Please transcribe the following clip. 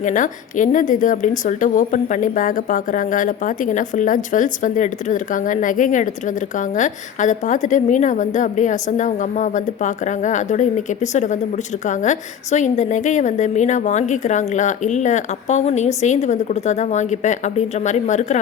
என்னது இது அப்படின்னு சொல்லிட்டு ஓப்பன் பண்ணி பேக்கை பார்க்குறாங்க. அதில் பார்த்தீங்கன்னா ஃபுல்லாக ஜுவல்ஸ் வந்து எடுத்துகிட்டு வந்திருக்காங்க, நகைங்க எடுத்துகிட்டு வந்திருக்காங்க. அதை பார்த்துட்டு மீனா வந்து அப்படியே அசந்து அவங்க அம்மா வந்து பார்க்குறாங்க. அதோட இன்றைக்கி எபிசோடை வந்து முடிச்சிருக்காங்க. ஸோ இந்த நகையை வந்து மீனா வாங்கிக்கிறாங்களா, இல்லை அப்பாவும் நீயும் சேர்ந்து வந்து கொடுத்தா தான் வாங்கிப்பேன் அப்படின்ற மாதிரி மறுக்கிறாங்க.